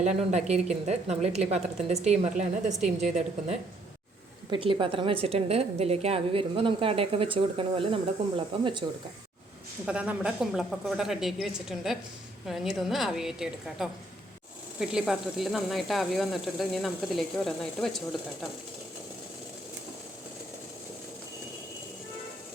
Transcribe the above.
ഉണ്ടാക്കിയിരിക്കുന്നത്. നമ്മൾ ഇഡ്ഡലി പാത്രത്തിന്റെ സ്റ്റീമറിലാണ് ഇത് സ്റ്റീം ചെയ്തെടുക്കുന്നത്. അപ്പോൾ ഇഡ്ഡലി പാത്രം വെച്ചിട്ടുണ്ട്. ഇതിലേക്ക് ആവി വരുമ്പോൾ നമുക്ക് അടയൊക്കെ വെച്ച് കൊടുക്കണ പോലെ നമ്മുടെ കുമ്പിളപ്പം വെച്ച് കൊടുക്കാം. അപ്പോൾ അതാ നമ്മുടെ കുമ്പിളപ്പൊക്കെ ഇവിടെ റെഡിയാക്കി വെച്ചിട്ടുണ്ട്. ഇനി ഇതൊന്ന് ആവി കയറ്റി എടുക്കാം കേട്ടോ. ഇഡ്ഡലി പാത്രത്തിൽ നന്നായിട്ട് ആവി വന്നിട്ടുണ്ട്. ഇനി നമുക്കിതിലേക്ക് ഓരോന്നായിട്ട് വെച്ച് കൊടുക്കാം കേട്ടോ.